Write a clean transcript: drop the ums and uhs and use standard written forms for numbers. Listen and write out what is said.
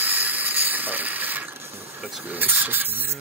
Alright, let's go section.